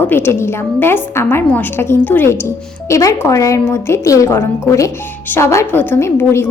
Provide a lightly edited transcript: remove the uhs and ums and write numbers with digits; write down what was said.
বেটে নিলাম। ব্যাস, আমার মশলা কিন্তু রেডি। এবার কড়াইয়ের মধ্যে তেল গরম করে সবার প্রথমে বড়ি।